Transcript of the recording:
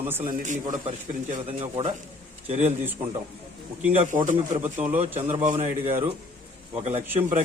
సమస్యలన్నింటినీ కూడా పరిష్కరించే విధంగా కూడా చర్యలు తీసుకుంటాం. ముఖ్యంగా కూటమి ప్రభుత్వంలో చంద్రబాబు నాయుడు గారు ఒక లక్ష్యం.